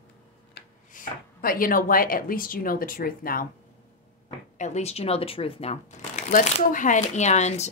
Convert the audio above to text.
But you know what? At least you know the truth now. At least you know the truth now. Let's go ahead and